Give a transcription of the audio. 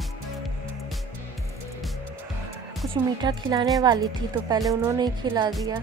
कुछ मीठा खिलाने वाली थी तो पहले उन्होंने ही खिला दिया।